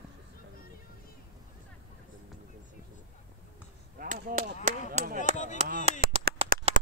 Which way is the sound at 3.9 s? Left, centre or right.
Right.